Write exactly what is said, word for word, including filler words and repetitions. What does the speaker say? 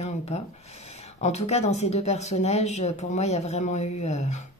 Ou pas. En tout cas, dans ces deux personnages, pour moi, il y a vraiment eu euh,